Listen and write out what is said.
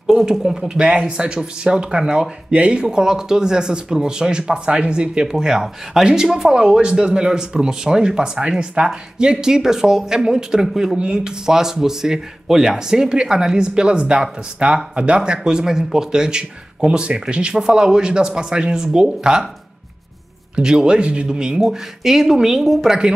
.com.br, site oficial do canal, e é aí que eu coloco todas essas promoções de passagens em tempo real. A gente vai falar hoje das melhores promoções de passagens, tá? E aqui, pessoal, é muito tranquilo, muito fácil você olhar. Sempre analise pelas datas, tá? A data é a coisa mais importante, como sempre. A gente vai falar hoje das passagens Gol, tá? De hoje, de domingo. E domingo, para quem